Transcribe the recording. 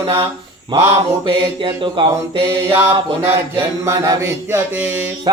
మాముపేత్య తు కౌంతేయ పునర్జన్మ న విద్యతే.